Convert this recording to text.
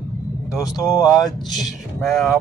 दोस्तों आज मैं आप।